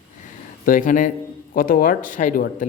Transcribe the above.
তো এখানে কত ওয়াট? 60 ওয়াট। তাহলে।